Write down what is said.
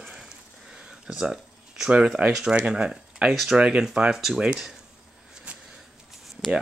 It's a trade with Ice Dragon 528. Yeah,